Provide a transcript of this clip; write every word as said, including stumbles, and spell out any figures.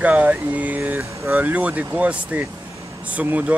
I ljudi, gosti su mu